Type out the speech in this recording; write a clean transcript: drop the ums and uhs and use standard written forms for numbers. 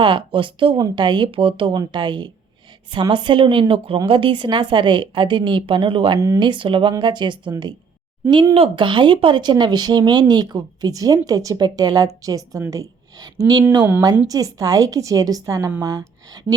వస్తూ ఉంటాయి, పోతూ ఉంటాయి. సమస్యలు నిన్ను కృంగదీసినా సరే అది నీ పనులు అన్నీ సులభంగా చేస్తుంది. నిన్ను గాయపరిచిన విషయమే నీకు విజయం తెచ్చిపెట్టేలా చేస్తుంది. నిన్ను మంచి స్థాయికి చేరుస్తానమ్మా.